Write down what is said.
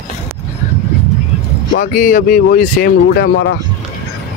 बाकी अभी वही सेम रूट है हमारा।